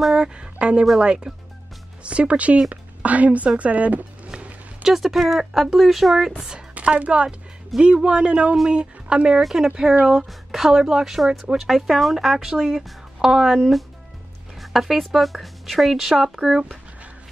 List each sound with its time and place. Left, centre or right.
0.1 s speech: right
2.0 s a woman's voice: right
4.8 s speech: centre
6.7 s speech: right
9.4 s speech: centre
14.6 s speech: centre